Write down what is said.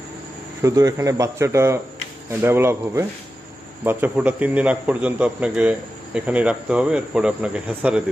শুধু এখানে বাচ্চাটা ডেভেলপ হবে। বাচ্চা ফোটা 3 দিন আগ পর্যন্ত আপনাকে এখানেই রাখতে হবে, এরপরে আপনাকে হেসারে দিতে।